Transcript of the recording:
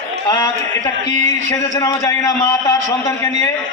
এটা কি সেজেছেন আমরা জানি না, মা তার সন্তানকে নিয়ে।